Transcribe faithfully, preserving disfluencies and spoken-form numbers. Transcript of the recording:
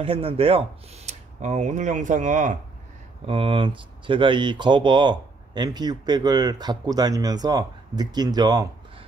했는데요. 어, 오늘 영상은 어, 제가 이 거버 엠피 육백을 갖고 다니면서 느낀 점.